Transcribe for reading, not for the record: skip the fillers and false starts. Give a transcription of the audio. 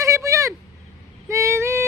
Hibo yan. Nene.